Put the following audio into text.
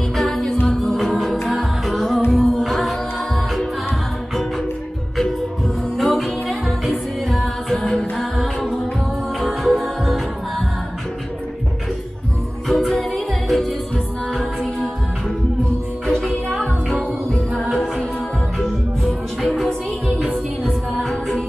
Vítá tě zlatou záhlavou. Nový den a ty si rázem. Slunce vyvede tě z nesnází, každý ráno znovu vychází, když venku svítí, nic ti neschází.